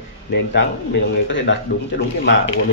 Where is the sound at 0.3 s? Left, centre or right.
Left.